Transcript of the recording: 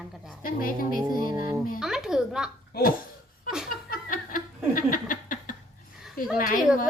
นก็ได้ จังใดจังใดซื้อให้หลานแม่ เอามันถืกเนาะ โอ้ ถืกหลายบ่